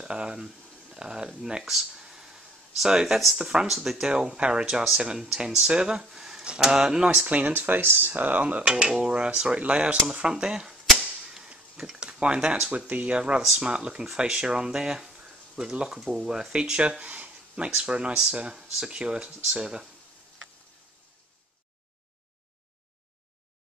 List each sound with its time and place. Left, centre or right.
0.0 s speech: centre
4.1 s speech: centre
7.2 s speech: right
8.1 s speech: right
8.6 s speech: centre
11.0 s a sound: centre
11.7 s speech: centre
12.7 s speech: right
13.2 s speech: centre
18.6 s speech: centre
18.9 s speech: centre